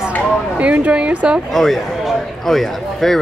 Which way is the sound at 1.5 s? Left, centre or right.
Centre.